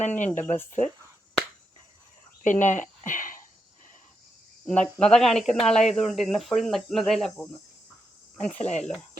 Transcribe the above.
തന്നെയുണ്ട് ബസ്. പിന്നെ നഗ്നത കാണിക്കുന്ന ആളായതുകൊണ്ട് ഇന്ന് ഫുൾ നഗ്നതയിലാണ് പോകുന്നത്, മനസ്സിലായല്ലോ.